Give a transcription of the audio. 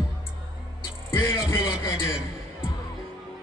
We up back again.